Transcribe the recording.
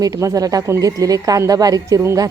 मीठ मसाला टाकून घेतलेले, कांदा बारीक चिरून घात.